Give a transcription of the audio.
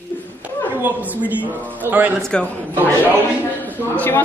You're welcome, sweetie. All right, let's go. Shall we? She wants.